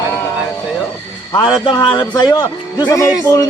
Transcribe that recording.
Hanap ng hanap sa'yo. Doon sa may puno.